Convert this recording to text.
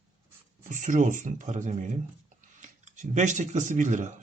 Bu süre olsun, para demeyelim. Şimdi 5 dakikası 1 lira.